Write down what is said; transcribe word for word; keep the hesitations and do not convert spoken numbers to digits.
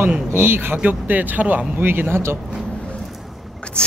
이 가격대 차로 안 보이긴 하죠. 그치.